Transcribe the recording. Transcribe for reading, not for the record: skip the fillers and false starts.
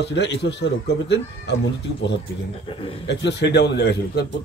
এইসব সব রক্ষা পেতেন আর মন্দির থেকে প্রসাদ পেতেন। অ্যাকচুয়ালি সেইটা আমাদের জায়গা ছিল, কারণ।